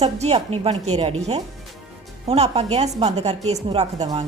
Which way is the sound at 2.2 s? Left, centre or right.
Right.